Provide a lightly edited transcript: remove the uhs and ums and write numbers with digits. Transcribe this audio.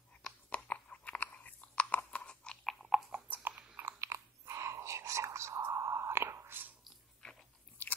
Feche os seus olhos.